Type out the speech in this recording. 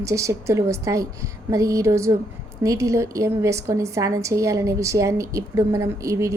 శక్తులు వస్తాయి. మరి ఈరోజు నీటిలో ఏమి వేసుకొని స్నానం చేయాలనే విషయాన్ని ఇప్పుడు మనం ఈ వీడియో.